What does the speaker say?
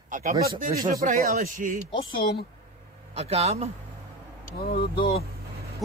A kam pak ty jdeš do Prahy, Aleši? 8. A kam? No, do.